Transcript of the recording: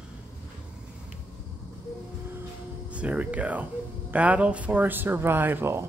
So there we go. Battle for Survival.